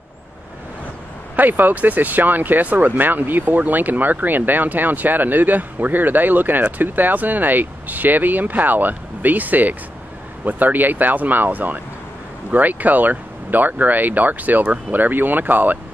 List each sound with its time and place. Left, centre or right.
1.3 s speech: right